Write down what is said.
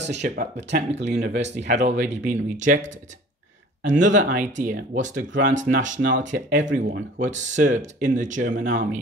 Professorship at the Technical University had already been rejected. Another idea was to grant nationality to everyone who had served in the German army.